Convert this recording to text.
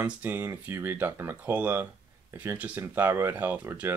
Brownstein, if you read Dr. Mercola, if you're interested in thyroid health or just